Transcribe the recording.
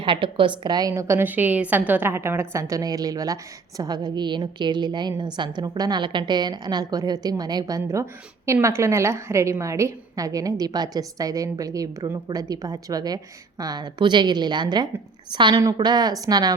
ಹಠಕ್ಕೋಸ್ಕರ. ಇನ್ನು ಕನುಶ್ರೀ ಸಂತು ಹತ್ರ ಹಠ ಮಾಡೋಕ್ಕೆ ಸಂತುನೇ ಇರಲಿಲ್ವಲ್ಲ, ಸೊ ಹಾಗಾಗಿ ಏನೂ ಕೇಳಲಿಲ್ಲ. ಇನ್ನು ಸಂತನು ಕೂಡ 4 ಗಂಟೆ 4:30 ಹೊತ್ತಿಗೆ ಮನೆಗೆ ಬಂದರು. ಇನ್ನು ಮಕ್ಕಳನ್ನೆಲ್ಲ ರೆಡಿ ಮಾಡಿ ಹಾಗೇನೆ ದೀಪ ಹಚ್ಚಿಸ್ತಾ ಇದೆ. ಇನ್ನು ಬೆಳಗ್ಗೆ ಇಬ್ಬರೂ ಕೂಡ ದೀಪ ಹಚ್ಚುವಾಗ ಪೂಜೆಗಿರಲಿಲ್ಲ, ಅಂದರೆ ಸಾನೂ ಕೂಡ ಸ್ನಾನ.